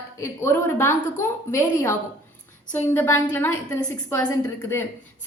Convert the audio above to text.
ஒரு ஒரு பேங்க்குக்கும் வேரி ஆகும். ஸோ இந்த பேங்க்லனா இத்தனை 6% இருக்குது.